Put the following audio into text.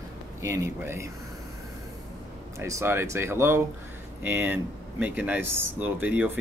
Anyway, I just thought I'd say hello and make a nice little video for